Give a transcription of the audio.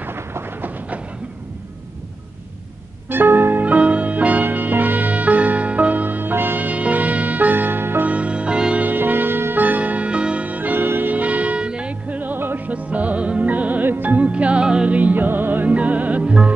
Les cloches sonnent, tout carillonne.